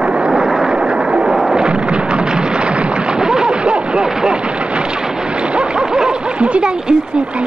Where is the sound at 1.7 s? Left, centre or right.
Right.